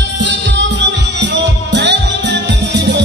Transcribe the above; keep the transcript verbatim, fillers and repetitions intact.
Soy yo amigo, pero te digo.